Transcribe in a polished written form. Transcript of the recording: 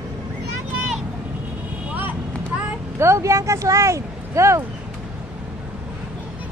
What? Hi. Go, Bianca, slide. Go.